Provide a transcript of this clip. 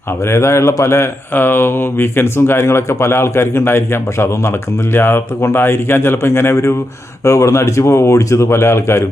അവരേതായുള്ള പല വീക്കെൻഡ്സും കാര്യങ്ങളൊക്കെ പല ആൾക്കാർക്കും ഉണ്ടായിരിക്കാം. പക്ഷെ അതൊന്നും നടക്കുന്നില്ലാത്ത കൊണ്ടായിരിക്കാം ചിലപ്പോൾ ഇങ്ങനെ ഒരു ഇവിടുന്ന് അടിച്ച് ഓടിച്ചത് പല ആൾക്കാരും.